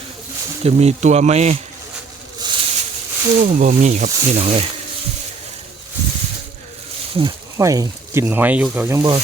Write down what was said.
จะมีตัวไหม โอ้บ่มีครับพี่น้องเลย ห้อยกินหอยอยู่เขายังบ่